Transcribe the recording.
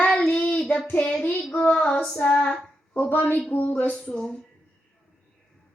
Linda, perigosa, rouba mi coração.